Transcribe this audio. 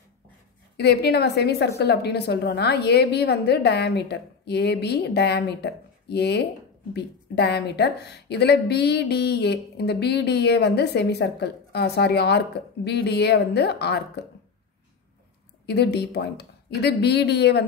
இது எப்படி நம்ம செமி சர்க்கிள் அப்படின்னு சொல்கிறோன்னா, ஏபி வந்து diameter, AB diameter, AB diameter. இதில் பிடிஏ, இந்த பிடிஏ வந்து semi circle, sorry arc, BDA வந்து ஆர்க். இது டி பாயிண்ட். இது பிடிஏ வந்து.